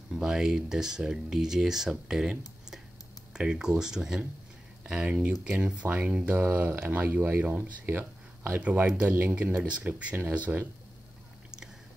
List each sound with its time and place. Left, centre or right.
0.1 s speech: centre; by 8.8 s right
9.0 s speech: right